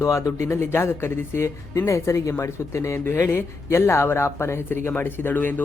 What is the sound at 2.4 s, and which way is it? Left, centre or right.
Speech, left.